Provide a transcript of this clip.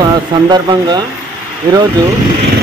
సందర్భంగా ఈరోజు.